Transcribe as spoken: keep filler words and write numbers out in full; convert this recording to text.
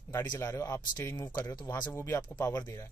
गाड़ी चला रहे हो, आप स्टीयरिंग मूव कर रहे हो, तो वहाँ से वो भी आपको पावर दे रहा है।